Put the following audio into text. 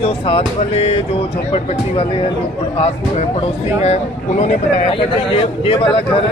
जो साथ वाले जो झोपड़पट्टी वाले हैं, जो आस पड़ोसी हैं, उन्होंने बताया था कि ये वाला घर।